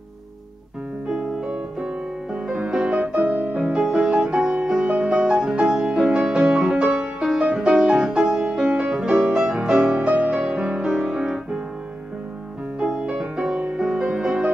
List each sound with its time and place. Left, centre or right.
1.0 s piano: centre
2.4 s music: centre
9.9 s music: right
12.7 s music: centre